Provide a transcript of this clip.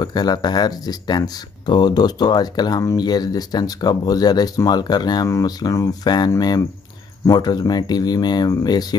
कहलाता है रेजिस्टेंस। तो दोस्तों आजकल हम ये रेजिस्टेंस का बहुत ज़्यादा इस्तेमाल कर रहे हैं, मसलन फ़ैन में, मोटर्स में, टीवी में, एसी।